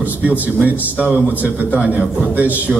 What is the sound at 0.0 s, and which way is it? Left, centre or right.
A man's voice, right.